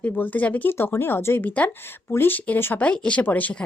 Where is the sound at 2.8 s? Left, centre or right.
Centre.